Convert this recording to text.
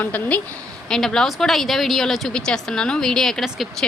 ఉంటుంది. And blouse కూడా ఇదే వీడియోలో చూపించేస్తున్నాను. వీడియో ఎక్కడ స్కిప్.